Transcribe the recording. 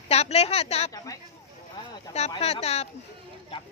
จับเลยค่ะ จับ จับค่ะจับ จับ